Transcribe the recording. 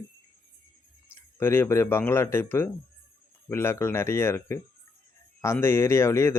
பெரிய பெரிய பங்களா டைப்பு வில்லாக்கள் நிறைய இருக்குது. அந்த ஏரியாவிலேயே இது.